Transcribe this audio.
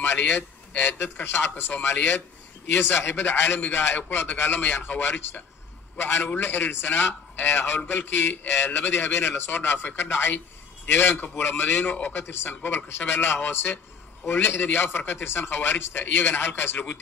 Soomaaliyeed, dadka shacabka Soomaaliyeed iyo saaxiibada caalamiga ah ay kula dagaalamayaan khawaarijta. Waxaana uu la xiriirsanaa howlgalkii labadii habeenee lasoo dhaafay ka dhacay deegaanka Buulamadiino oo ka tirsan gobolka Shabeellaha Hoose, oo 64 ka tirsan khawaarijta iyagana halkaas lagu.